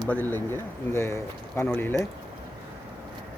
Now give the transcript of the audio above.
பதில் இங்கே இந்த காணொலியில்.